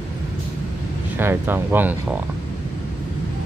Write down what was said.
下一站万华。